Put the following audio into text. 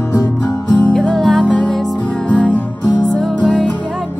You're the light that lifts me higher, so where you got me.